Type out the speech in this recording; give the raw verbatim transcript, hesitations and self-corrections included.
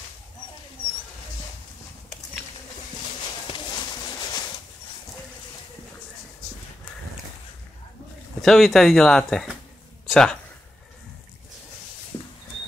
Co vy tady děláte? Co?